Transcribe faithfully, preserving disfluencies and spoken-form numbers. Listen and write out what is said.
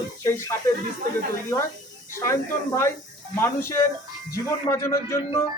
সেই সাপের বিষ থেকে তৈরি হয়। সায়ন্তন ভাই মানুষের জীবন বাঁচানোর জন্য।